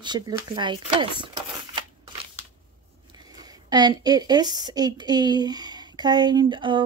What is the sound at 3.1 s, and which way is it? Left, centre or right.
A woman's voice, centre.